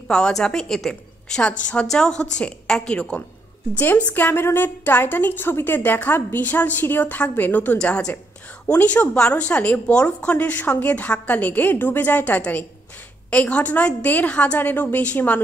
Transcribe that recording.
পাওয়া যাবে এতে। সাজসজ্জাও হচ্ছে একই রকম। জেমস ক্যামেরনের টাইটানিক ছবিতে দেখা বিশাল সিঁড়িও থাকবে নতুন জাহাজে। 1912 সালে বরফখণ্ডের সঙ্গে ধাক্কা লেগে ডুবে যায় টাইটানিক। এই ঘটনায় ১৫০০-এরও বেশি মানুষ।